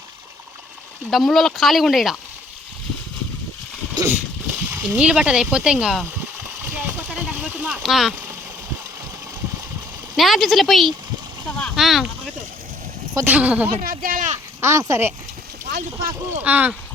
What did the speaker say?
డమ్ములో ఖాళీగా ఉండే ఈడ. ఈ నీళ్ళు పట్టది అయిపోతే ఇంకా. నేను ఆఫీసులో పోయి పోతా. సరే.